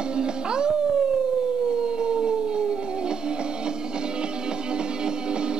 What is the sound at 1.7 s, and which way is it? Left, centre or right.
Howl, right.